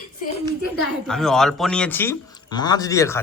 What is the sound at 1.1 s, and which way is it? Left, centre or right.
Speech, centre.